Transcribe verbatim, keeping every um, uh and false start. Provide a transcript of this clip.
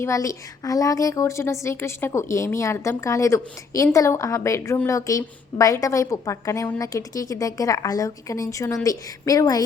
శ్రీవల్లి అలాగే కూర్చున్న శ్రీకృష్ణకు ఏమీ అర్థం కాలేదు. ఇంతలో ఆ బెడ్రూమ్లోకి బయట వైపు పక్కనే ఉన్న కిటికీకి దగ్గర అలౌకిక నించునుంది. మీరు.